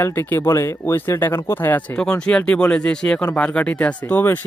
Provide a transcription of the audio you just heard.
শিয়ালটিকে বলে ওই ছেলেটা এখন কোথায় আছে? তখন শিয়ালটি বলে যে সে এখন বাঁশগাটিতে আছে। তবে সে